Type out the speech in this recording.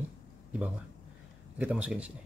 di bawah. Kita masukin di sini.